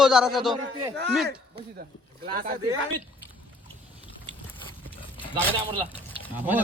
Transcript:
जरासा तो मीठ. जागा द्या अमरला.